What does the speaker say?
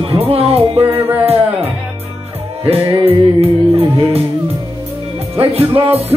Come on, baby. Hey, hey. Let your love come.